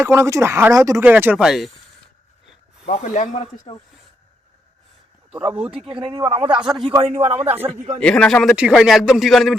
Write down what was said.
কোনো কিছুর হাড় হয়তো ঢুকে গেছে ওর পায়ে। বা ওকে ল্যাং মারার চেষ্টা করছে। তোরা ভৌতিক এখানে নিবার আমাদের আসাটা ঠিক হয়নি, নিবার আমাদের আসাটা ঠিক হয়নি। এখানে আসা আমাদের ঠিক হয়নি, একদম ঠিক হয়নি। তুমি।